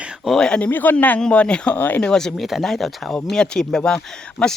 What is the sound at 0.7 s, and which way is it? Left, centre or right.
Speech, left.